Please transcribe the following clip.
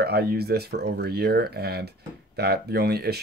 I used this for over a year, and that the only issue